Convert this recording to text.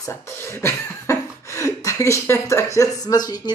Takže jsme všichni.